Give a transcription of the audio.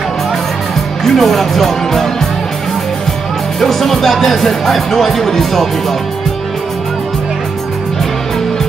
You know what I'm talking about. There was someone back there that said, I have no idea what he's talking about.